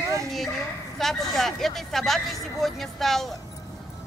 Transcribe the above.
Мнению, сообща, этой собакой сегодня стал.